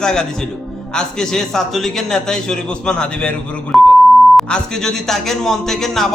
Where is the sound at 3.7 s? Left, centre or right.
Centre.